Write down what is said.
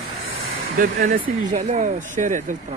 باب اناسي اللي جا على الشارع ديال الترام.